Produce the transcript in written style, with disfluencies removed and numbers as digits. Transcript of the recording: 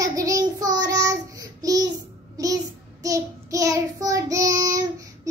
Struggling for us. Please, please take care for them.